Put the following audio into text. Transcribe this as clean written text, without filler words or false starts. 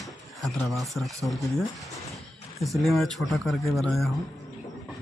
हैदराबाद से रक्सौल के लिए, इसलिए मैं छोटा करके बनाया हूँ।